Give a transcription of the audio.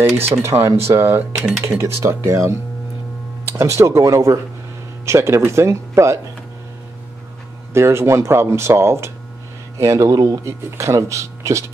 They sometimes can get stuck down. I'm still going over checking everything, but there's one problem solved, and a little kind of just